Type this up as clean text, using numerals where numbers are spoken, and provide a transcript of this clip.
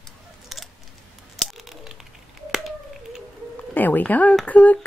There we go.